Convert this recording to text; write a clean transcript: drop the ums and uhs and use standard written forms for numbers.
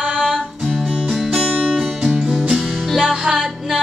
Lahat.